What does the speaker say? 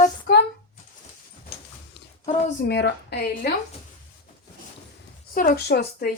Розмір L. 46.